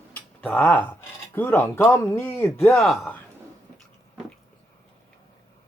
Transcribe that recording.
다 그런 겁니다.